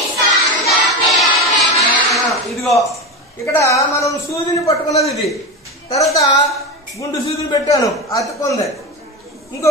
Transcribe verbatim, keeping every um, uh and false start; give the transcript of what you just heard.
ఇదిగో ఇక్కడ మనం సూదిని పట్టుకున్నది ఇది. తర్వాత గుండు సూదిని పెట్టాను, అతుకుంది. ఇంకో.